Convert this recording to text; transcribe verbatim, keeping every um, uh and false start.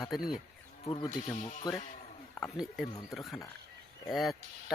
হাতে নিয়ে পূর্ব দিকে মুখ করে আপনি এই মন্ত্রখানা একটা।